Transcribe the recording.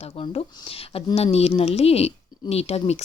ತಗೊಂಡು ಅದನ್ನ ನೀರಿನಲ್ಲಿ ನೀಟಾಗಿ ಮಿಕ್ಸ್.